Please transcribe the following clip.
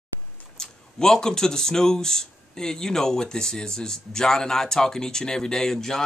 Welcome to the Snooze. You know what this is. It's John and I talking each and every day, and John